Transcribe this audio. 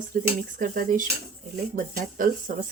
રીતે મિક્સ કરતા જઈશું એટલે બધા જ તલ સરસ.